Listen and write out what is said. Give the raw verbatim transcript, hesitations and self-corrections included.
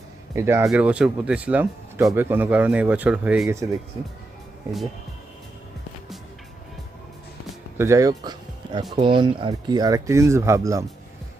এটা আগের বছর পুঁতেছিলাম টবে, কোনো কারণে এবছর হয়ে গেছে দেখছি, এই যে। তো যাই হোক, এখন আর কি আরেকটা জিনিস ভাবলাম।